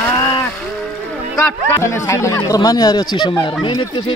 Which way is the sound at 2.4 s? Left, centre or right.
Left.